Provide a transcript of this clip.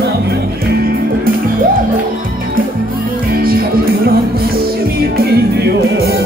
자꾸만 가슴이 뛰어.